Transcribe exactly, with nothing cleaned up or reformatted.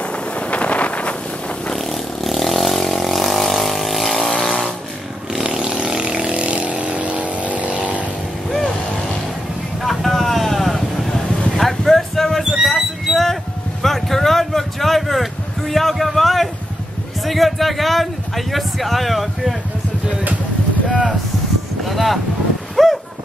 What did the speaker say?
At first I was a passenger, but karon mag-driver. Kuyaw gamay, singot daghan, ayos kaayo. Up here, that's a jelly. Yes! Nana. Woo!